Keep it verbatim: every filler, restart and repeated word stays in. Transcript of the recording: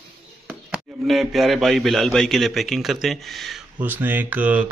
अपने प्यारे भाई बिलाल भाई के लिए पैकिंग करते हैं। उसने एक।